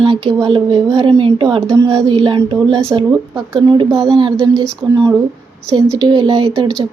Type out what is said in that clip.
నాకు వాళ్ళ వ్యవహారం ఏంటో అర్థం కాదు. ఇలాంటి వాళ్ళు అసలు పక్కనోడి బాధను అర్థం చేసుకున్నోడు సెన్సిటివ్ ఎలా అవుతాడు చెప్పు.